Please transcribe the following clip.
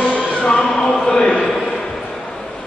Staan op gelijk.